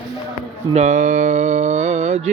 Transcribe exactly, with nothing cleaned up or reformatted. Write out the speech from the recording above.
না।